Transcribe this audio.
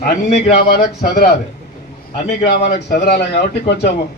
అన్ని గ్రామాలకు సదరాలి, అన్ని గ్రామాలకు సదరాలి కాబట్టి కొంచెం.